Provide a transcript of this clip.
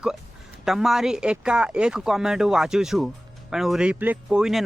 તમારી એકા એક કોમેન્ટ હું વાંચું છું, પણ હું રિપ્લે કોઈને.